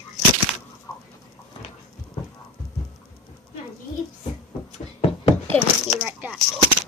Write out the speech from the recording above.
My leaves. Okay, I'll be right back.